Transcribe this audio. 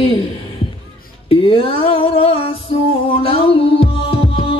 Ya Rasulullah.